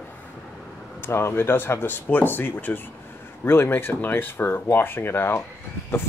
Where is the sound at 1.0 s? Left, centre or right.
Left.